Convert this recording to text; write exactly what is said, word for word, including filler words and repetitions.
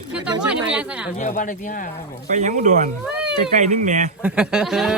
คือต้องว่านี่มันยังสนาม ไปเที่ยวบ้านเลขที่ห้าครับผม ไปยังอุดรใกล้ๆนึงแหม่